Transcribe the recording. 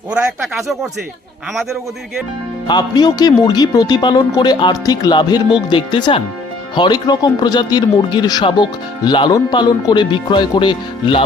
ওরা একটা কাজও করছে আমাদের ওদেরকে। আপনিও কি মুরগি প্রতিপালন করে আর্থিক লাভের মুখ দেখতে চান? হরেক রকম প্রজাতির মুরগির শাবক লালন পালন করে বিক্রয় করে লাভ।